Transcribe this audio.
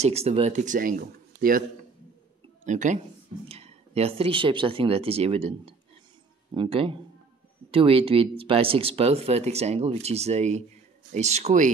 Bisects the vertex angle. There are, okay, there are three shapes, I think that is evident. Okay, two, it bisects both vertex angle, which is a square.